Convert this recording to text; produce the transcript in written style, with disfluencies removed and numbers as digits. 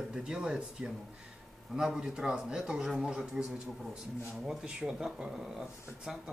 Доделает стену, она будет разная. Это уже может вызвать вопросы. Да, вот еще, да, от акцентов.